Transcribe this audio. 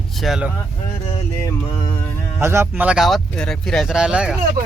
चलो. अजून मला गावात फिरायचं राहिलं का?